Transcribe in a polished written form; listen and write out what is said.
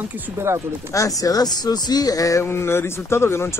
Anche superato le 300. Eh sì, adesso sì, è un risultato che non ci